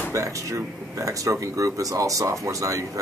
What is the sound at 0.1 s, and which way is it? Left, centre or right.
Speech, right.